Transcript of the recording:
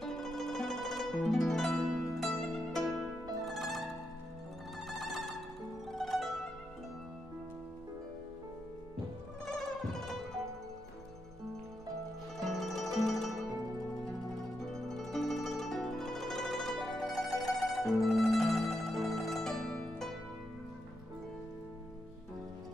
(no speech)